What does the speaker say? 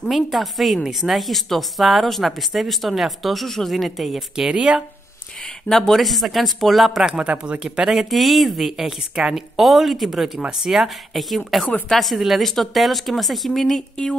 Μην τα αφήνεις, να έχεις το θάρρος να πιστεύεις στον εαυτό σου, σου δίνεται η ευκαιρία να μπορέσεις να κάνεις πολλά πράγματα από εδώ και πέρα, γιατί ήδη έχεις κάνει όλη την προετοιμασία, έχουμε φτάσει δηλαδή στο τέλος και μας έχει μείνει η